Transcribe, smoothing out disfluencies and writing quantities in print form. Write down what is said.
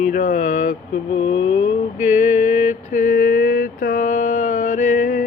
রাখবো গেথে তারে।